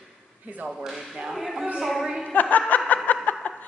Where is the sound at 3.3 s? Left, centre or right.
Left.